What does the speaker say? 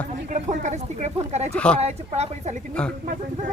आणि इकडे फोन करायचे, तिकडे फोन करायचे, पळायचे, पळापळी चालली. मी माझं.